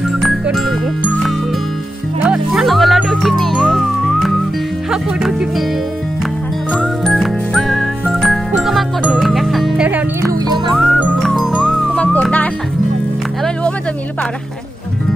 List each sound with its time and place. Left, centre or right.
0.2 s music: centre
4.9 s speech: centre
6.7 s music: centre
10.8 s music: centre